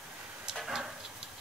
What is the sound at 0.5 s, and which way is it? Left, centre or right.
Tick-tock, centre.